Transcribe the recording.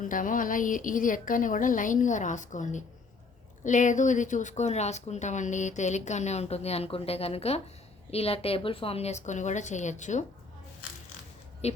ఉంటామో అలా ఇది ఎక్కని కూడా లైన్గా రాసుకోండి. లేదు ఇది చూసుకొని రాసుకుంటామండి తేలిగ్గానే ఉంటుంది అనుకుంటే కనుక ఇలా టేబుల్ ఫామ్ చేసుకొని కూడా చేయొచ్చు.